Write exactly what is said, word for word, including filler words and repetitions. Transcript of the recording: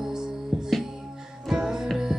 Only part of.